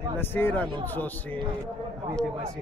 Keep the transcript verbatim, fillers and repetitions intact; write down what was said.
Della sera, non so se avete mai sentito.